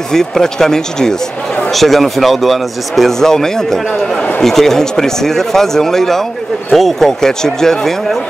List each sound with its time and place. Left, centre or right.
0.1 s speech: centre